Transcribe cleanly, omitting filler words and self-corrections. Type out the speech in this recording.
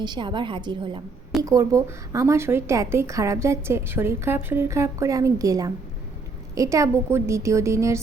এসে আবার হাজির হলাম। কী করব, আমার শরীরটা এতই খারাপ যাচ্ছে, শরীর খারাপ শরীর খারাপ করে আমি গেলাম। এটা বুকুর দ্বিতীয় দিনের।